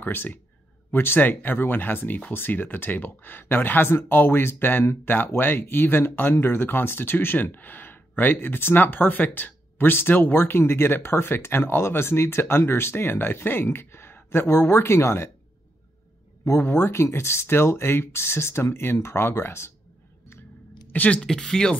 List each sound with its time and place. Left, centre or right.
0.0 s speech: left
16.4 s speech: left
20.9 s speech: left
21.2 s speech: centre